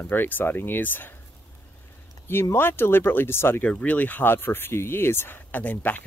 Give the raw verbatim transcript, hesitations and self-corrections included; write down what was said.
Very exciting, is you might deliberately decide to go really hard for a few years and then back